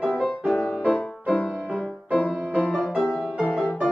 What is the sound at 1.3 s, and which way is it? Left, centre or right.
Music, centre.